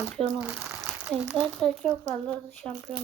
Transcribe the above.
Şampiyon oldum. Yani zaten çok fazla şampiyon.